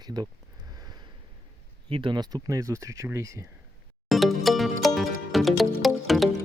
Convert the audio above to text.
Знахідок. І до наступної зустрічі в лісі.